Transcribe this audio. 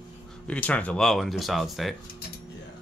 You could turn it to low and do solid state. Yeah.